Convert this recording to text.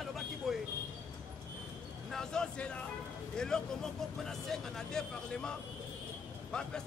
Alobaki boye: nazozela eloko moko mpo nasenga na deux parlement bapesa.